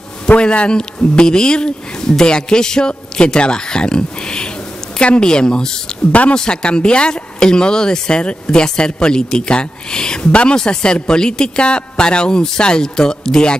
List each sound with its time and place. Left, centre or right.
0.3 s speech: left